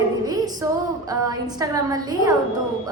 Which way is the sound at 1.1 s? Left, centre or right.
Centre.